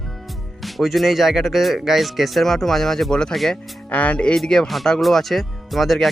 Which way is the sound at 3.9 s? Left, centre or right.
Left.